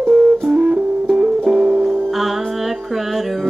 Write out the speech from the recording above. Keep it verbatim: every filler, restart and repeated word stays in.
I cried a